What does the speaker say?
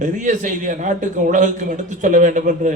பெரிய செய்தியை நாட்டுக்கும் உலகுக்கும் எடுத்துச் சொல்ல வேண்டும் என்று.